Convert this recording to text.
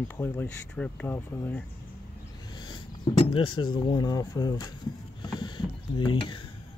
Completely stripped off of there. This is the one off of the